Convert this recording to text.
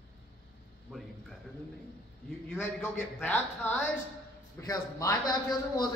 What, are you better than me? You had to go get baptized because my baptism wasn't